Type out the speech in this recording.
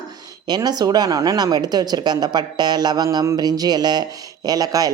எண்ணெய் சூடானோடனே நம்ம எடுத்து வச்சுருக்க அந்த பட்டை, லவங்கம், பிரிஞ்சி இலை, ஏலக்காய்.